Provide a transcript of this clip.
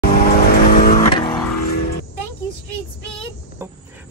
Thank you, Street Speed.